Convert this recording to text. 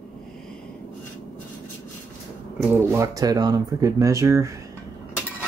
Put a little Loctite on them for good measure.